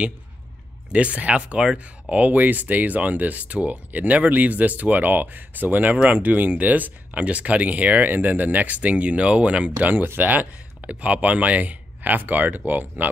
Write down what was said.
This half guard always stays on this tool. It never leaves this tool at all. So whenever I'm doing this, I'm just cutting hair, and then the next thing you know, when I'm done with that, I pop on my half guard. Well, not